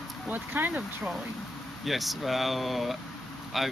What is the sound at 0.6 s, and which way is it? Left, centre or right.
Speech, right.